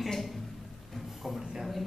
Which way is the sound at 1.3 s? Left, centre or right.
Centre.